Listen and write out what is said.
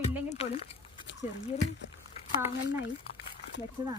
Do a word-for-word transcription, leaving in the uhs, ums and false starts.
ഇല്ലെങ്കിൽ പോലും ചെറിയൊരു താങ്ങലിനായി വെച്ചതാണ്.